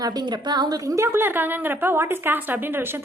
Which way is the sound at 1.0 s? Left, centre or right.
Right.